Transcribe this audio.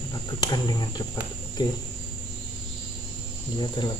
Lakukan dengan cepat. Oke, dia telah.